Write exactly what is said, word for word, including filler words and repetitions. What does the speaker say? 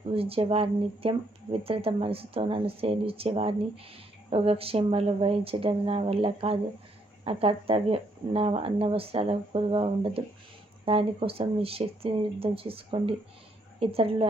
పూజించే వారిని, నిత్యం పవిత్రత మనసుతో నన్ను సేవించే వారిని యోగక్షేమాలు వహించడం నా వల్ల కాదు. నా కర్తవ్యం. నా అన్నవస్త్రాలకు కొదువ ఉండదు. దానికోసం మీ శక్తిని వ్యర్థం చేసుకోండి. ఇతరుల.